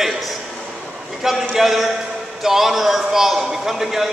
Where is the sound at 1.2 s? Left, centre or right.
Centre.